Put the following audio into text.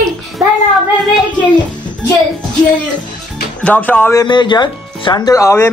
Ben AVM'ye geliyorum. Tamam, sen AVM'ye gel. Sen de AVM.